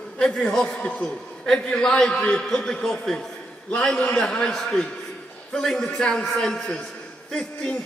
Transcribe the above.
Every hospital, every library, public office, lining the high streets, filling the town centres, 15.